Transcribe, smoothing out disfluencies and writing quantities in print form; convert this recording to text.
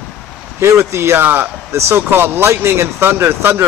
Here with the so-called lightning and thunder.